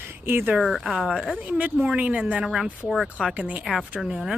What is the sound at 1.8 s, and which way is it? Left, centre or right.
Speech, right.